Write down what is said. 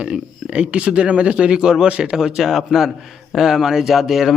এই কিছুদিনের মধ্যে তৈরি করব। সেটা হচ্ছে আপনার মানে যাদের।